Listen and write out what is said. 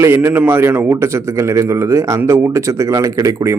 என்னென்ன மாதிரியான ஊட்டச்சத்துக்கள் நிறைந்துள்ளது, அந்த ஊட்டச்சத்துக்களால் கிடைக்கக்கூடிய